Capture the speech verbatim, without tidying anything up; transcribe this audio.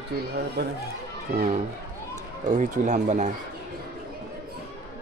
चूल्हा बने। हाँ, वही चूल्हा में बनाए।